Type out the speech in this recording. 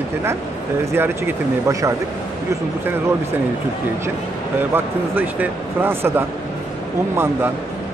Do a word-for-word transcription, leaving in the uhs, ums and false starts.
Ülkeden e, ziyaretçi getirmeyi başardık. Biliyorsunuz bu sene zor bir seneydi Türkiye için. E, baktığınızda işte Fransa'dan, Umman'dan,